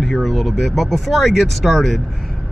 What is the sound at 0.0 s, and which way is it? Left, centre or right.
Speech, centre.